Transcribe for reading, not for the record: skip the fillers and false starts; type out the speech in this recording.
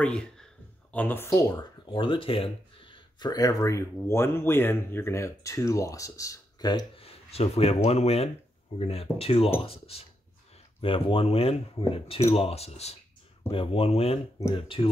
On the 4 or the 10, for every one win, you're going to have 2 losses, okay? So if we have one win, we're going to have 2 losses. We have one win, we're going to have 2 losses. We have one win, we're going to have 2